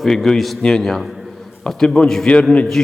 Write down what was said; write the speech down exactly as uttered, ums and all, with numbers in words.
Twojego istnienia, a ty bądź wierny dziś.